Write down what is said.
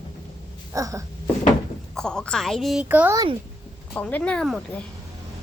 เออ ของขายดีเกิน ของด้านหน้าหมดเลย